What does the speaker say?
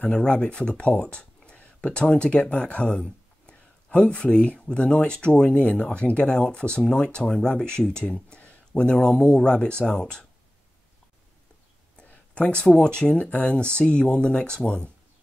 And a rabbit for the pot, but time to get back home. Hopefully, with the nights drawing in, I can get out for some nighttime rabbit shooting when there are more rabbits out. Thanks for watching and see you on the next one.